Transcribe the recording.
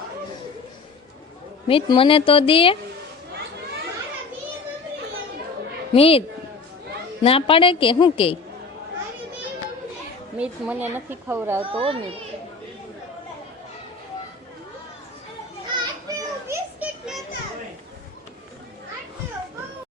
મિત, મને તો દે. મિત ના પાડે કે શું કે? મિત મને નથી ખવડાવતો હો, મિત.